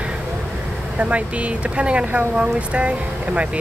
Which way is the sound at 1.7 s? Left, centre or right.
Centre.